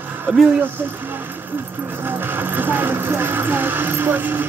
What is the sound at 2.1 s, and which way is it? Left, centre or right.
Speech, right.